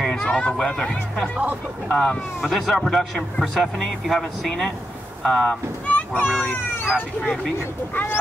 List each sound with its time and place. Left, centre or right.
0.0 s speech: centre
2.4 s a man's voice: centre
5.9 s a sound: left
6.2 s speech: centre
7.9 s speech: left